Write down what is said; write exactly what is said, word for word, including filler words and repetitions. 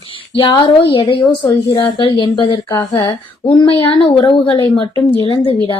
யாரோ எதையோ சொல்கிறார்கள் என்பதற்காக உண்மையான உறவுகளை மட்டும் இழந்து விடாதீர்கள்.